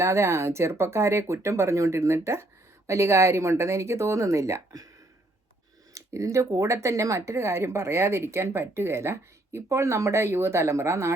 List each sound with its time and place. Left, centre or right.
0.0 s speech: right
5.9 s speech: right